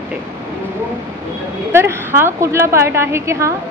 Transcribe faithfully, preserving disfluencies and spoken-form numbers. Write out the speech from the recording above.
तर हा कुठला पार्ट आहे की हा?